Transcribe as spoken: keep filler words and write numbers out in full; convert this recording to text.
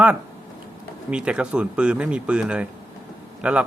ด มีแต่กระสุนปืนไม่มีปืนเลย แล้วเรา